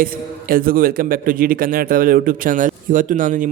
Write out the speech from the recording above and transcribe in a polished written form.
ಎಲ್ರಿಗೂ welcome back to GD Kannada Travel YouTube channel. ಇವತ್ತು ನಾನು ನಿಮ್ಮ.